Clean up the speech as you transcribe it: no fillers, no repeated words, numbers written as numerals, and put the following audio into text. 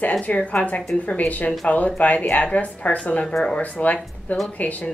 To enter your contact information followed by the address, parcel number, or select the location